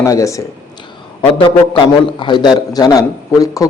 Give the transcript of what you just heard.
গেছে। অধ্যাপক কামাল হায়দার জানান, পরীক্ষক।